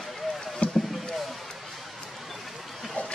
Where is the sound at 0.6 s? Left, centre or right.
Left.